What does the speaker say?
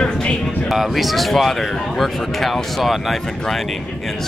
Lisa's father worked for Cal Saw Knife and Grinding in